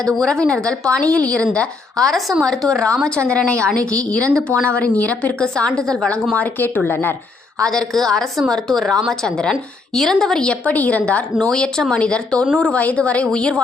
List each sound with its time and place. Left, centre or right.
0.1 s a woman's voice: centre
6.3 s speech: left
7.6 s a woman's voice: centre
11.5 s a woman's voice: centre